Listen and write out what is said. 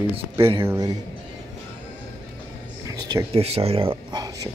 He's been here already. Let's check this side out. Check.